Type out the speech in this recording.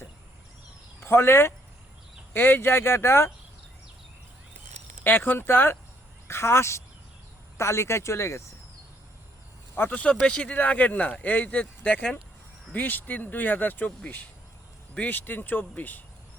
ফলে এই জায়গাটা এখন তার খাস তালিকায় চলে গেছে। অথচ বেশি দিন আগের না, এই যে দেখেন 20/3/2024, 20/3/24।